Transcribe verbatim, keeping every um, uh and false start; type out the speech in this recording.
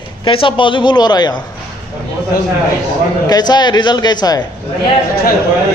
कैसा पॉसिबल हो रहा है यहाँ? कैसा है रिजल्ट, कैसा है?